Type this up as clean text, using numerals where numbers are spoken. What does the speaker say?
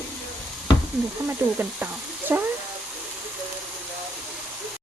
เดี๋ยวเข้ามาดูกันต่อจ้า